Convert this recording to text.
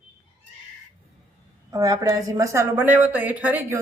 હવે આપણે આ જે મસાલો બનાવ્યો તો એ ઠરી ગયો.